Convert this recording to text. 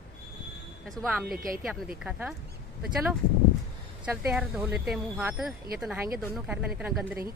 मैं सुबह आम लेके आई थी, आपने देखा था। तो चलो चलते हैं, धो लेते हैं मुंह हाथ। ये तो नहाएंगे दोनों, खैर मैंने इतना गंद नहीं।